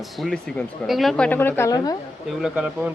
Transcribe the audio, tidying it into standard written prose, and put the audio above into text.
Fully sequence করা। এগুলোর কয়টা করে কালার হয়? এগুলো কালার পাবেন।